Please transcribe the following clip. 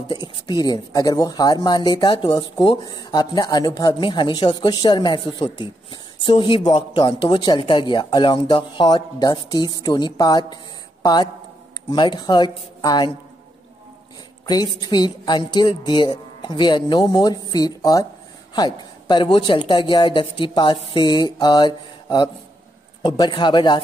The experience. अगर वो हार मान लेता तो उसको अपना अनुभव में हमेशा उसको शर्म महसूस होती। So he walked on, तो वो चलता गया, along the hot, dusty, stony path, mud huts and crazed field until there were no more field or hut. पर वो चलता गया डस्टी पाथ से और उबड़ खाबड़।